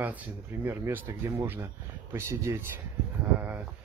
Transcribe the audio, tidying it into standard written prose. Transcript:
Например, место, где можно посидеть.